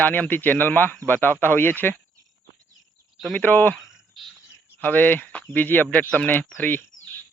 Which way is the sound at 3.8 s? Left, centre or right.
Centre.